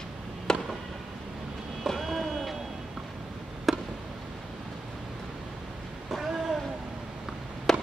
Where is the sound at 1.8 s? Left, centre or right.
Centre.